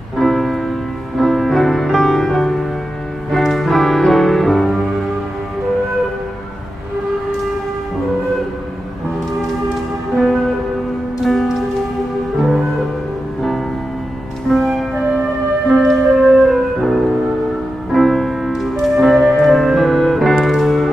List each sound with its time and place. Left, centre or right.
0.2 s music: centre
10.1 s music: centre
14.5 s music: centre
15.0 s music: centre
15.7 s music: centre